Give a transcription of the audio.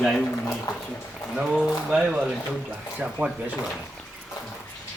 ગાયું ને ભેંસો? 9 ગાયો વાલે, 14, 5 ભેંસો વાલે.